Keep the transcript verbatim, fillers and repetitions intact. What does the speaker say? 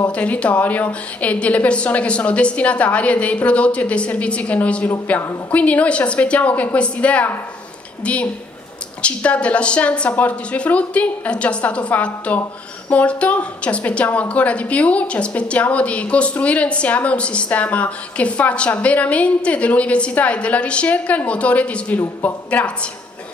Territorio e delle persone che sono destinatarie dei prodotti e dei servizi che noi sviluppiamo. Quindi noi ci aspettiamo che quest'idea di città della scienza porti i suoi frutti, è già stato fatto molto, ci aspettiamo ancora di più, ci aspettiamo di costruire insieme un sistema che faccia veramente dell'università e della ricerca il motore di sviluppo. Grazie.